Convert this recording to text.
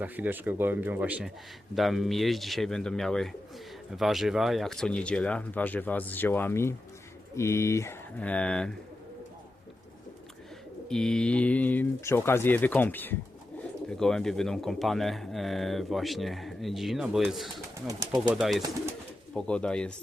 Za chwileczkę gołębiom właśnie dam jeść. Dzisiaj będą miały warzywa, jak co niedziela, warzywa z ziołami i przy okazji je wykąpię. Te gołębie będą kąpane właśnie dziś, no bo jest, no, pogoda jest.